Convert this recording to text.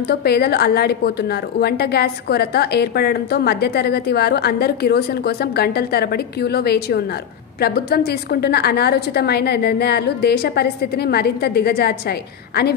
పేదలు అల్లాడిపోతున్నారు. వంట గ్యాస్ కొరత ఏర్పడడంతో మధ్య తరగతి వారు అందరూ కిరోసిన్ కోసం గంటల తరబడి క్యూలో వేచి ఉన్నారు. ప్రభుత్వం తీసుకుంటున్న అనాలోచితమైన నిర్ణయాలు దేశ పరిస్థితిని మరింత దిగజార్చాయి అని.